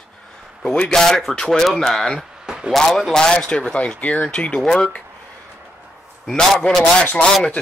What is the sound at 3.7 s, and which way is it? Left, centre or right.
Speech, left.